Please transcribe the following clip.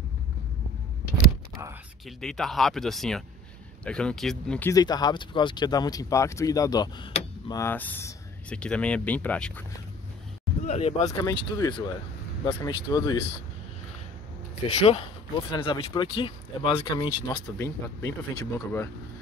Ah, que ele deita rápido assim, ó. É que eu não quis deitar rápido por causa que ia dar muito impacto e dar dó. Mas esse aqui também é bem prático. Galera, é basicamente tudo isso, galera. Basicamente tudo isso. Fechou? Vou finalizar o vídeo por aqui. É basicamente... Nossa, tá bem pra frente o banco agora.